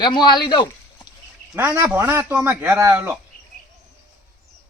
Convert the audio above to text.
લે, હું આલી દઉં. ના ના ભણા, તો અમે ઘેર આવ્યો લો.